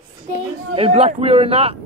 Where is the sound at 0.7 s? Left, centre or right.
Right.